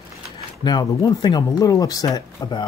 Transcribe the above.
Now, the one thing I'm a little upset about